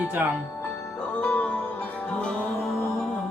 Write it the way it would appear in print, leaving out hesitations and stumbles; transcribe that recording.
จัง